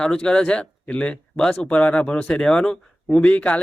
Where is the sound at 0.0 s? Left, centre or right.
Centre.